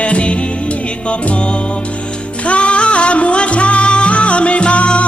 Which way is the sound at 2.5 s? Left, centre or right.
Left.